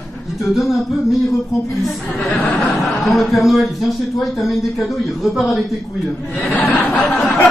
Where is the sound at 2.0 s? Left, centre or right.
Left.